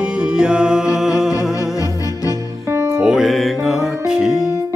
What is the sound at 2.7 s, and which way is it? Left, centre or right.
Music, right.